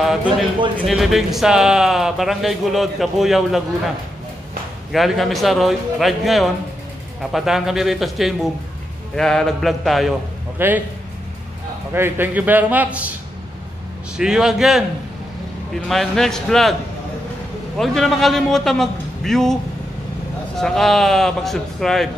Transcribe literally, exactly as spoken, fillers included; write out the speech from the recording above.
Uh, doon inilibing sa Barangay Gulod, Cabuyao, Laguna. Galing kami sa ride ngayon. Napadaan kami rito sa Chain Move. Kaya nag-vlog tayo. Okay? Okay, thank you very much. See you again in my next vlog. Huwag niyo na makalimutan mag-view saka mag-subscribe.